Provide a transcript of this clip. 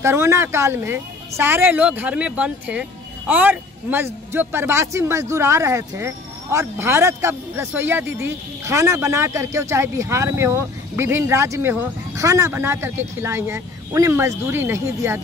Corona काल में सारे लोग घर में बंद थे और जो प्रवासी मजदूर आ रहे थे और भारत का रसोईया दीदी खाना बना करके, चाहे बिहार में हो, विभिन्न राज्य में हो, खाना बना करके खिलाई हैं, उन्हें मजदूरी नहीं दिया गया।